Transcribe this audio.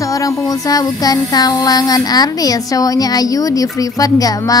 Seorang pengusaha bukan kalangan artis, cowoknya Ayu di privat nggak mau.